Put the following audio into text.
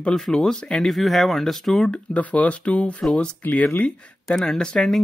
Flows, and if you have understood the first two flows clearly, then understanding